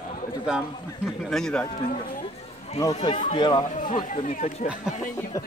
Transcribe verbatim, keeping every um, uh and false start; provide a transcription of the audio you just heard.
Je to tam? Není zač, není zač. No, to je skvělá. Fuj, to mě teče.